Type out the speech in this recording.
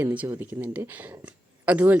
എന്ന് ചോദിക്കുന്നുണ്ട്. അതുപോലെ.